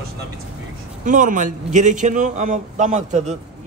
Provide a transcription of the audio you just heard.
Başından bir tık büyük. Normal gereken o ama damak tadı.